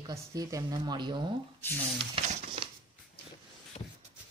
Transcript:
કશી તેમને મળ્યું નહીં.